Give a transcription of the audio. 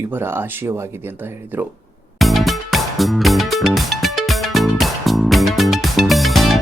ಇವರ ಆಶಯವಾಗಿದೆ ಅಂತ ಹೇಳಿದರು.